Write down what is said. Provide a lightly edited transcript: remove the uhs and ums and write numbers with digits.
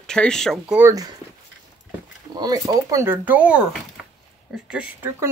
Tastes so good. Mommy opened the door. It's just sticking.